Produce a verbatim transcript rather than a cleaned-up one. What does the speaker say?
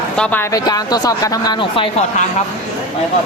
ต่อไปเป็นการตรวจสอบการทำงานของไฟขอทางครับ